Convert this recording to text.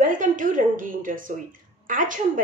Welcome to Rangeen Rasoi. आज हम